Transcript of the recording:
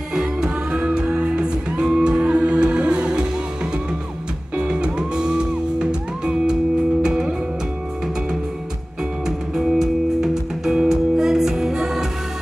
In my mind tonight. But tonight.